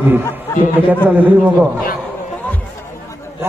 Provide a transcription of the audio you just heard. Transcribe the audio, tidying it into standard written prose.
Dik Niken Salindri monggo.